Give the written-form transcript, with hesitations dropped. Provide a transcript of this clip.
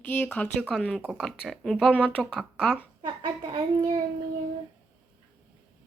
여기 가져가는 것 같아. 오바마 쪽 갈까? 아니야, 아니야.